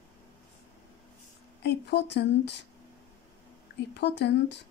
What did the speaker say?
A potent.